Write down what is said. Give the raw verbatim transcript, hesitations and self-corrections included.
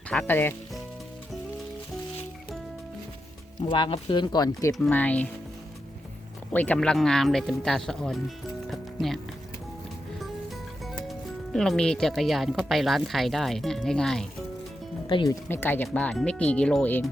ผักอะไร วางกับพื้นก่อนเก็บใหม่ โอ้ยกำลังงามเลยจำตาสะออนผักเนี่ย เรามีจักรยานก็ไปร้านไทยได้นะง่ายๆ ก็อยู่ไม่ไกลจากบ้านไม่กี่กิโลเอง